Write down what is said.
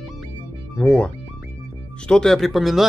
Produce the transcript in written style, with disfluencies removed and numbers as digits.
Во. Что-то я припоминаю.